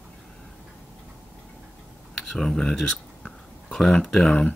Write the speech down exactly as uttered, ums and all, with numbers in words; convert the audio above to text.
So I'm gonna just clamp down.